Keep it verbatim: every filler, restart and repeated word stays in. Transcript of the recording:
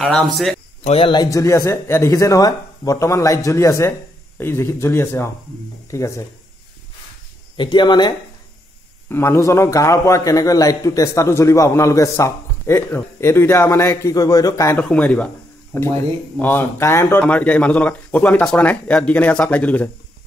আৰামছে। অঁ, ইয়াত লাইট জ্বলি আছে, ইয়াত দেখিছে নহয়, বৰ্তমান লাইট জ্বলি আছে, এই জ্বলি আছে। অঁ, ঠিক আছে। এতিয়া মানে মানুহজনৰ গাৰ পৰা কেনেকৈ লাইটটো টেষ্টাটো জ্বলিব আপোনালোকে চাওক। এই এইটো এতিয়া মানে কি কৰিব, এইটো কাৰেণ্টত সোমোৱাই দিবা। সোমোৱাই দি। অঁ, কাৰেণ্টত আমাৰ এতিয়া এই মানুহজনক ক'তো আমি টাচ কৰা নাই, ইয়াত দি কেনে ইয়াত চাওক লাইট জ্বলি গৈছে।